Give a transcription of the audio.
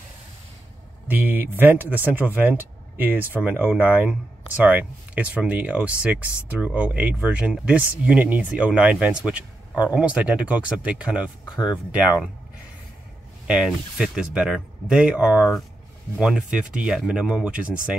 The vent, the central vent, is from an 09, sorry, it's from the 06 through 08 version. This unit needs the 09 vents, which are almost identical, except they kind of curve down and fit this better. They are 150 at minimum, which is insane.